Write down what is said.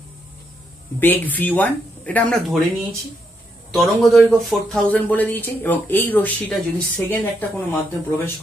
বেগ v1 এটা আমরা ধরে নিয়েছি, তরঙ্গ দৈর্ঘ্য 4000 বলে দিয়েছি, এবং এই রশ্মিটা যদি সেকেন্ড একটা কোনো মাধ্যমে প্রবেশ।